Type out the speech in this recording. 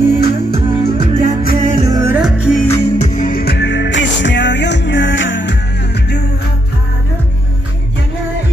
Da tæ lut ki, i sñiaw yong nga. Du ha pha donhi, ya nga.